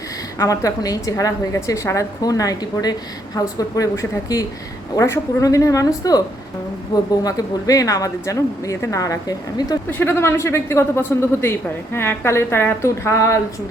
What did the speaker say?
আমার তো এখন এই চেহারা হয়ে গেছে, সারাক্ষণ নাইটি পরে হাউস কোট পরে বসে থাকি। ওরা সব পুরোনো দিনের মানুষ তো, বৌমাকে বলবে না আমাদের যেন ইয়েতে না রাখে। আমি তো সেটা তো মানুষের ব্যক্তিগত পছন্দ হতেই পারে। হ্যাঁ, এককালে তারা এত ঢাল চুল।